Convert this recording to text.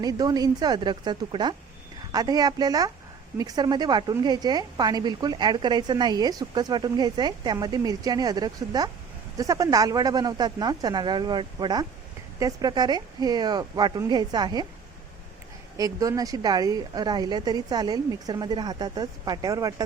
आणि 2 इंच अद्रकचा तुकडा. आता हे आपल्याला मिक्सरमध्ये वाटून घ्यायचे आहे. पाणी बिलकुल ॲड करायचं नाही आहे, सुक्कच वाटून घ्यायचं आहे. त्यामध्ये मिरची आणि अद्रकसुद्धा जसं आपण दाल वडा बनवतात ना, चणा डाळ वडा, त्याच प्रकारे हे वाटून घ्यायचं आहे. 1-2 अशी डाळी राहिल्या तरी चालेल, मिक्सरमध्ये राहतातच, पाट्यावर वाटतात.